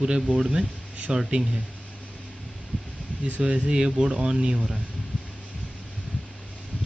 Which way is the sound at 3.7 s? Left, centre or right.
Right.